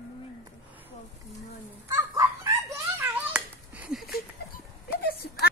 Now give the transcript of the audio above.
Muito fofo, mano. Ó, corta madeira, hein?